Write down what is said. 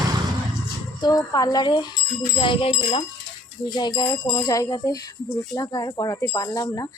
তো পার্লারে দু জায়গায় গেলাম, দু জায়গায় কোনো জায়গাতে ভ্রু প্লাক আর করাতে পারলাম না।